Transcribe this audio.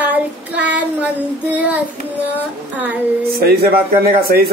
काय मंदिर. सही से बात करने का, सही से।